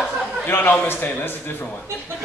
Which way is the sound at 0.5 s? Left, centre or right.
Left.